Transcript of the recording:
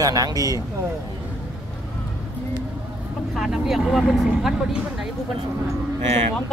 นื้อหนังดี เออ มันขาดน้ำเลี้ยง เพราะว่าเพิ่นสมพันธุ์บ่ดีปานใด ผู้เพิ่นสมน่ะ แม่น เจ้าของเก